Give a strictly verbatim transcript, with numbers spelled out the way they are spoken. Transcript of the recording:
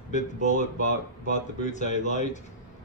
Bit the bullet, bought, bought the boots I liked.